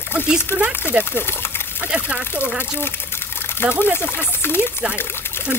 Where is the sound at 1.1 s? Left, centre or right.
Left.